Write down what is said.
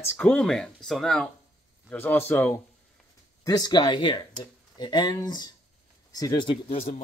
That's cool, man. So now there's also this guy here. It ends. See, there's the.